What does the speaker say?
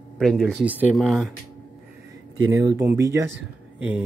Prendió el sistema, tiene dos bombillas.